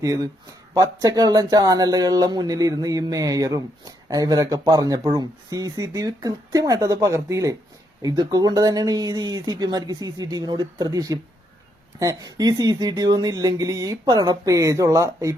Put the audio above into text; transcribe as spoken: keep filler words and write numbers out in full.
പച്ചക്കള്ളം ചാനലുകളുടെ മുന്നിലിരുന്ന് ഈ മേയറും ഇവരൊക്കെ പറഞ്ഞപ്പോഴും C C T V കൃത്യമായിട്ടത് പകർത്തിയില്ലേ? ഇതൊക്കെ കൊണ്ട് തന്നെയാണ് ഈ ഈ C P എമ്മാർക്ക് C C T വിനോട് ഇത്ര ദേഷ്യം. ഈ C C T V ഒന്നും ഇല്ലെങ്കിൽ ഈ പറയണ പേജുള്ള ഈ.